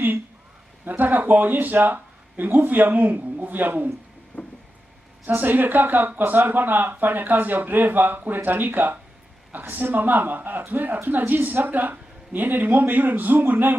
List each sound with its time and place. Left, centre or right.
0.8 s speech: right
4.3 s a sound: left
5.3 s speech: right